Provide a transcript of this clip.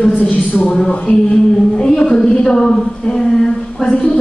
Forse ci sono e io condivido quasi tutto.